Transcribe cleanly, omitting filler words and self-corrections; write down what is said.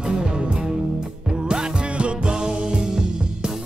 Right to the bone.